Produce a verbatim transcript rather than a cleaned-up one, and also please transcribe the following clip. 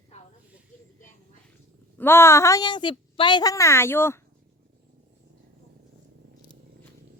บ่เฮายังสิไปทางหน้าอยู่